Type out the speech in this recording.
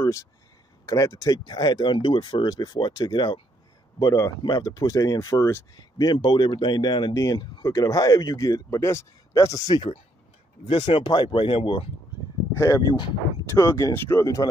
First, because I had to undo it first before I took it out. But you might have to push that in first, then bolt everything down, and then hook it up. However you get it. But that's the secret. This here pipe right here will have you tugging and struggling trying to.